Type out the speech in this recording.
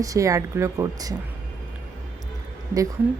সেই আর্টগুলো করছে। দেখুন।